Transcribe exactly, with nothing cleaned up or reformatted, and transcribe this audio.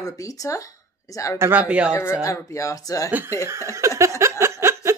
Arrabbiata? Is it Arrabbiata? Arrabbiata. Arrabbiata.